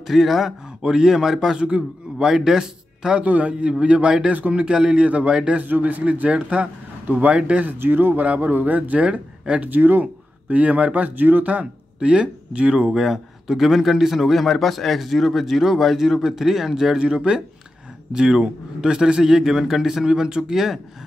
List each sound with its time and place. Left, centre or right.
0.0 s a man's voice: centre
1.6 s a man's voice: right
3.2 s speech: right
5.6 s speech: right
7.3 s speech: right
7.6 s speech: right; by 13.0 s centre
13.0 s a man's voice: centre